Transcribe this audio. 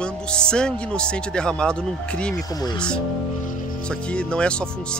Quando sangue inocente é derramado num crime como esse. Isso aqui não é só função.